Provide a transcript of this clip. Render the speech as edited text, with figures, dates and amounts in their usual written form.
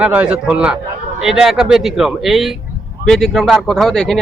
রয়েছে দোলনা, এটা একটা ব্যতিক্রম। এই ব্যতিক্রমটা আর কোথাও দেখিনি।